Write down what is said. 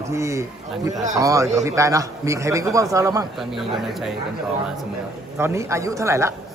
ที่ อ๋อกับพี่แป๊ะเนาะมีใครเป็นคู่บ้างซ้อมเรามั่ง ก็มีรณชัยกันต่อมาเสมอ ตอนนี้อายุเท่าไหร่ละ